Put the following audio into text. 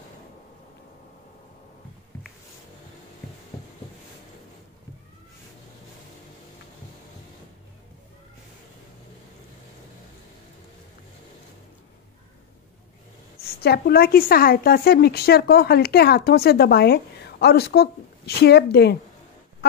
स्टैपुला की सहायता से मिक्सचर को हल्के हाथों से दबाएं और उसको शेप दें।